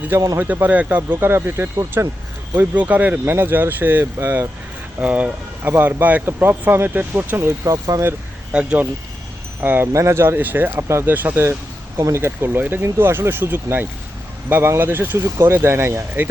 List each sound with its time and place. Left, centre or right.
0.3 s speech: right
2.6 s speech: centre
7.6 s speech: right
8.5 s speech: centre
9.9 s speech: right
11.9 s speech: right
12.2 s speech: right